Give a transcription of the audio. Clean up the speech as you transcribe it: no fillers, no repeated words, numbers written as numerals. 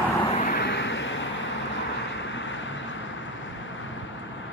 (no speech)